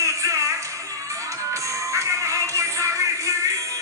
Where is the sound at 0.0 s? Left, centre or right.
Right.